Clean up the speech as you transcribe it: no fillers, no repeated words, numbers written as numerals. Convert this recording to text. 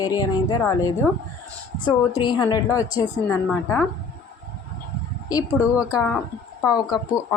అని అయితే రాలేదు. సో 300లో వచ్చేసింది అనమాట. ఇప్పుడు ఒక పావు కప్పు.